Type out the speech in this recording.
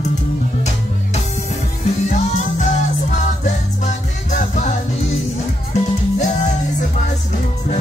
Beyond those mountains, Manica Valley, there is a mushroom.